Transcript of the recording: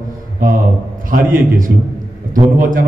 হারিয়ে গিয়েছিল। ধন্যবাদ জানাবো।